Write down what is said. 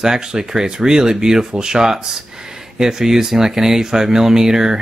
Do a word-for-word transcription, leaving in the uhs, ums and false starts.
It actually creates really beautiful shots if you're using like an eighty-five millimeter.